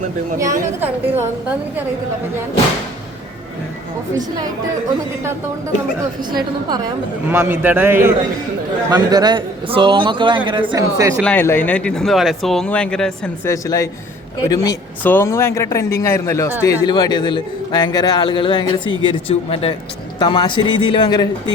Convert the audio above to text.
ഞാനത് കണ്ടിരുന്നു. എന്താന്ന് എനിക്കറിയത്തില്ല. അപ്പൊ ഞാൻ ഒഫീഷ്യലായിട്ട് ഒന്നും കിട്ടാത്തതുകൊണ്ട് നമുക്ക് ഒഫീഷ്യലായിട്ടൊന്നും പറയാൻ പറ്റില്ല. മമിതയുടെ സോങ് ഒക്കെ ഭയങ്കര സെൻസേഷനായല്ലോ. അതിനെ പറ്റി എന്താ പറയാ? സോങ് ഭയങ്കര സെൻസേഷനായി. ഒരു സോങ് ഭയങ്കര ട്രെൻഡിങ് ആയിരുന്നല്ലോ. സ്റ്റേജിൽ പാടിയതിൽ ഭയങ്കര ആളുകൾ ഭയങ്കര സ്വീകരിച്ചു. മറ്റേ തമാശ രീതിയിൽ ഭയങ്കര.